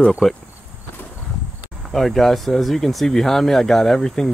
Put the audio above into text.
Real quick. Alright guys, so as you can see behind me, I got everything